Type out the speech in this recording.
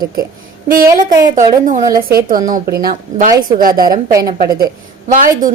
இருக்கு. இந்த ஏலக்காயை தொடர்ந்து உணவுல சேர்த்து வந்தோம் அப்படின்னா வாய் சுகாதாரம் பேணப்படுது. வாய்.